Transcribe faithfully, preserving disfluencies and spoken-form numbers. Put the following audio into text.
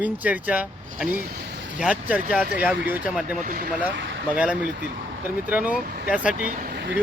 नवीन चर्चा आणि ह्याच चर्चा आज या व्हिडिओच्या माध्यमातून तुम्हाला बघायला मिळतील. तर मित्रांनो, त्यासाठी व्हिडिओ.